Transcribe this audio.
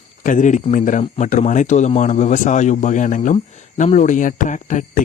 கதிரடிக்கும் இயந்திரம் மற்றும் அனைத்து விதமான விவசாய உபகரணங்களும் நம்மளுடைய டிராக்டர்.